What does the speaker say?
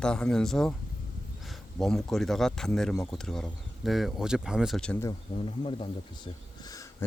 하면서 머뭇거리다가 단내를 맡고 들어가라고. 근데 어제 밤에 설치했는데 오늘 한 마리도 안 잡혔어요.